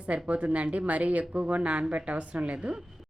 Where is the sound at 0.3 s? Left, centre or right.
Right.